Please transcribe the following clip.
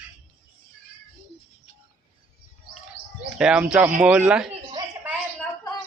हे आमचा मोहल्ला.